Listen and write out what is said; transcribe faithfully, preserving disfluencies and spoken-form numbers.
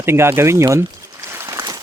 Ating gagawin yon.